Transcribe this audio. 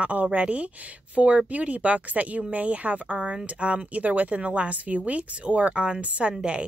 Already for Beautybucks that you may have earned either within the last few weeks or on Sunday.